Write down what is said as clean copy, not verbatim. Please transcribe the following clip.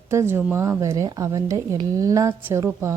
ജുമാ വരെ അവന്റെ എല്ലാ ചെറു